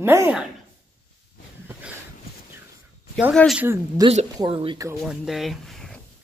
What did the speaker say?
Man! Y'all guys should visit Puerto Rico one day.